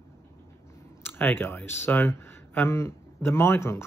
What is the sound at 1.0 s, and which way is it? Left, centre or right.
Speech, left.